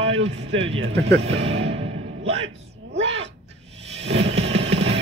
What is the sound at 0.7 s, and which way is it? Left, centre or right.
Speech, right.